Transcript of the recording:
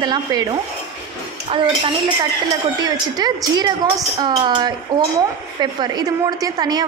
இதெல்லாம் போயிடும். அது ஒரு தண்ணியில் தட்டில் கொட்டி வச்சுட்டு ஜீரகம், ஓமம், பெப்பர் இது மூணுத்தையும் தனியாக.